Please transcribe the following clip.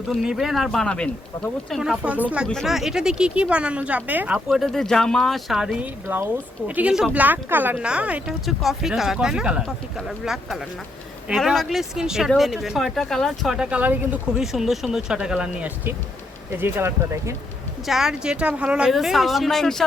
শুধু নেবেন আর বানাবেন, কথা বলছেন? কাপড়গুলো কোনো ফলস লাগবে না। খুবই সুন্দর। এটা দিয়ে কি কি বানানো যাবে? আপু, এটাতে জামা, শাড়ি, ব্লাউজ, এটা কিন্তু ব্ল্যাক কালার না, এটা হচ্ছে কফি কালার, তাই না? Coffee colour, black colour না। ভালো লাগলে স্ক্রিনশট দিয়ে নেবেন। ছয়টা কালার, ছয়টা কালারই কিন্তু খুবই সুন্দর সুন্দর ছয়টা কালার নিয়ে আসছি। এই যে কালারটা দেখেন, যার যেটা ভালো লাগবে সালাম না।